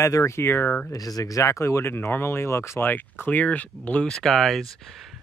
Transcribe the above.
Weather here, this is exactly what it normally looks like. Clear blue skies.